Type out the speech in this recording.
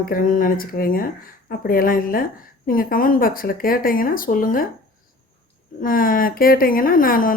காமிக்கிறேன்னு நினச்சிக்குவீங்க. அப்படியெல்லாம் இல்லை. நீங்கள் கமெண்ட் பாக்ஸில் கேட்டிங்கன்னா சொல்லுங்கள். நான் கேட்டிங்கன்னா நான்.